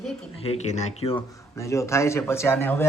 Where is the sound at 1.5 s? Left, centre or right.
Centre.